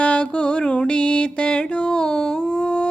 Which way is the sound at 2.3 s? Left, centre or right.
Left.